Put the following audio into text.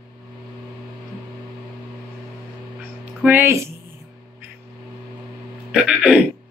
Crazy.